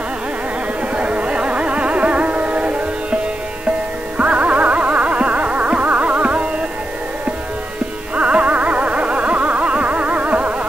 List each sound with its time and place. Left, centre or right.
0.9 s music: right
4.2 s music: right
8.2 s music: right